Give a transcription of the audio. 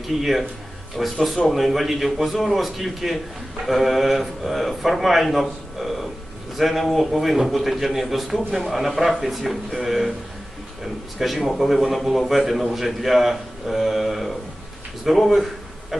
Які є стосовно інвалідів по зору, оскільки формально ЗНО повинно бути для них доступним, а на практиці, скажімо, коли воно було введено вже для здорових.